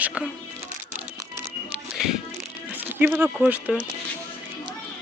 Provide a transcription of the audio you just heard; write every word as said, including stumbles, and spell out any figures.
Скільки воно коштує?